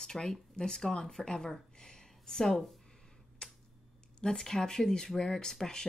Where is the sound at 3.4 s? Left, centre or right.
Left.